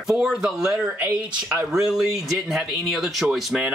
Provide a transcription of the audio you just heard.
For the letter H, I really didn't have any other choice, man.